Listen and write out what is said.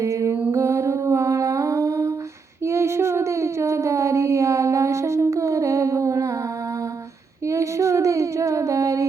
उंगरुवाळा, यशोदेच्या दारी आला शंकर भोळा, यशोदेच्या दारी.